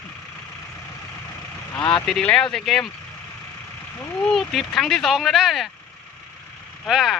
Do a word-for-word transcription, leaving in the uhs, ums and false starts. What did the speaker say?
อ่าติดอีกแล้วเสียเกม โอ้ติดครั้งที่สองแล้วเด้อเนี่ย เออ